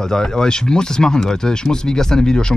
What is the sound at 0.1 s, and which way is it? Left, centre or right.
Speech, left.